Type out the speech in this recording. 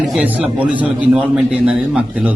కేసులో పోలీసులకి ఇన్వాల్వ్మెంట్ ఏందనేది మాకు తెలియదు.